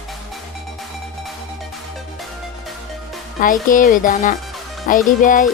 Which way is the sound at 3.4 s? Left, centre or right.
Centre.